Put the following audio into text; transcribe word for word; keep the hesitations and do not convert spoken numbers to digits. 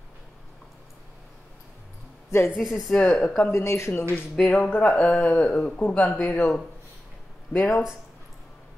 This is a combination with burial, uh, kurgan burial barrels.